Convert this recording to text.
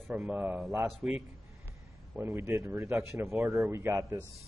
From last week when we did reduction of order, we got this.